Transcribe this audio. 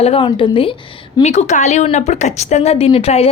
ఉంటుంది. మీకు ఖాళీ ఉన్నప్పుడు ఖచ్చితంగా దీన్ని ట్రై.